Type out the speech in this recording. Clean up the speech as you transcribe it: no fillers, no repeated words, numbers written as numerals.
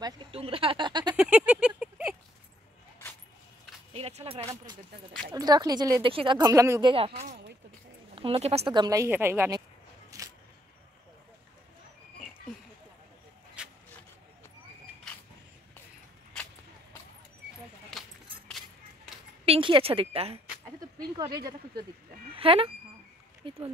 बैठ के टूंग रहा है। लेकिन अच्छा लग रहा है ना, पूरा गद्दा गद्दा टाइप। रख लीजिए, ले देखिएगा गमला में उगेगा। हाँ वही तो दिखाएगा। हम लोग के पास तो गमला ही है भाई उगाने। पिंक ही अच्छा दिखता है। अच्छा तो पिंक और रेड ज्यादा खूबसूरत दिखता है, है ना? हाँ। ये तो।